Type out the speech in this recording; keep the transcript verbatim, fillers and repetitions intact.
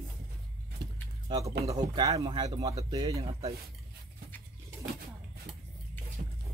កំពុងតែហូបកាយមកហៅទៅមាត់ទៅទេយើងអត់ទៅ។